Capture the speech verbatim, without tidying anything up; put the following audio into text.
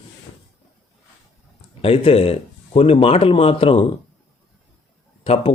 అయితే కొన్ని మాటలు మాత్రం తప్ప.